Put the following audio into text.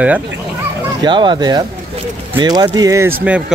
यार क्या बात है यार, मेवाती है इसमें।